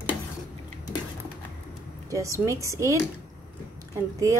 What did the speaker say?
Just mix it until